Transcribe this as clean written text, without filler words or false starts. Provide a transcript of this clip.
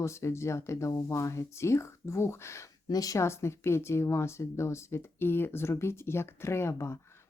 Досвід взяти до уваги цих двох нещасних Петі і Васі досвід, і зробіть як треба.